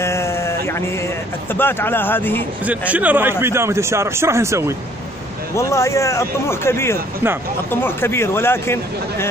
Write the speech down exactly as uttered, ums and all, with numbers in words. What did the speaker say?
يعني الثبات على هذه. زين، شنو رأيك بإدامة الشارع؟ إيش راح نسوي؟ والله الطموح كبير. نعم. الطموح كبير، ولكن.